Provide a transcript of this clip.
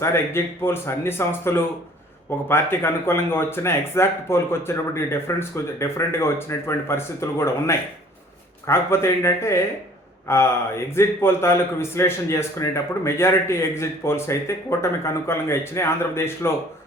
Exit polls అన్ని సంస్థలు ఒక పార్టీకి అనుకూలంగా వచ్చిన ఎగ్జాక్ట్ పోల్కి వచ్చినటువంటి డిఫరెంట్గా వచ్చినటువంటి పరిస్థితులు కూడా ఉన్నాయి. కాకపోతే ఏంటంటే ఆ ఎగ్జిట్ పోల్ తాలూకు విశ్లేషణ చేసుకునేటప్పుడు majority exit polls అయితే కూటమికి అనుకూలంగా ఇచ్చినాయి. ఆంధ్రప్రదేశ్లో.